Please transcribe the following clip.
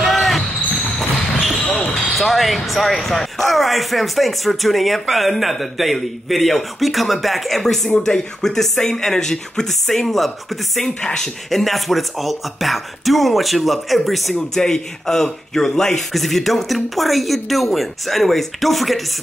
Oh, sorry, sorry, sorry. All right, fams, thanks for tuning in for another daily video. We coming back every single day with the same energy, with the same love, with the same passion, and that's what it's all about. Doing what you love every single day of your life. Because if you don't, then what are you doing? So anyways, don't forget to